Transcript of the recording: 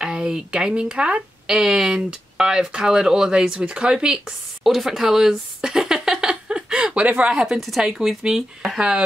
A gaming card, and I've coloured all of these with Copics, all different colours, whatever I happen to take with me. I have